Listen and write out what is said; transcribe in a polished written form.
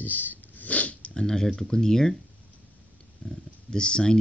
This is another token here. The sign.